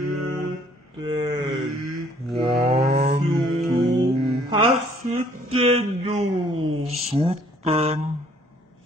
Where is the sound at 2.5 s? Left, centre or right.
Right.